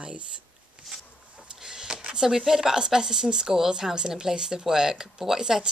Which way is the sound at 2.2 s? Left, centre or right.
Centre.